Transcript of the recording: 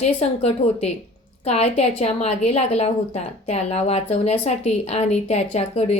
संकट होते. काळ त्याच्या मागे लागला होता. त्याला वाचवण्यासाठी आणि त्याच्याकडे.